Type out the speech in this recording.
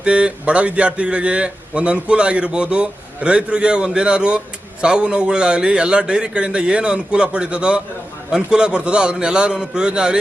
ಬಡ ವಿದ್ಯಾರ್ಥಿಗಳಿಗೆ ಒಂದು ಅನುಕೂಲ ಆಗಿರ್ಬೋದು, ರೈತರಿಗೆ ಒಂದೇನಾದ್ರು ಸಾವು ನೋವುಗಳಾಗಲಿ, ಎಲ್ಲ ಡೈರಿ ಕಡೆಯಿಂದ ಏನು ಅನುಕೂಲ ಪಡೀತದೋ, ಅನುಕೂಲ ಬರ್ತದೋ ಅದನ್ನ ಎಲ್ಲರೂ ಪ್ರಯೋಜನ ಆಗಲಿ.